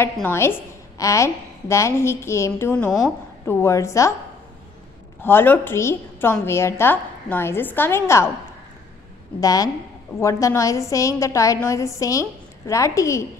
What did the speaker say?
Noise, and then he came to know towards the hollow tree from where the noise is coming out. Then what the noise is saying, the tired noise is saying, "Ratty,